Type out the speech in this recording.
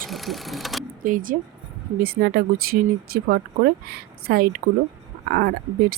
হবে। তো এই যে বিছনাটা গুছিয়ে নিচ্ছি ফট করে সাইডগুলো, আর বেড।